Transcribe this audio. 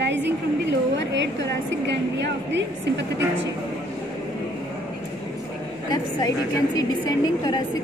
Rising from the lower 8 thoracic ganglia of the sympathetic chain. Left side you can see descending thoracic